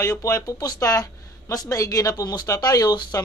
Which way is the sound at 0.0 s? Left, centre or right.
Left.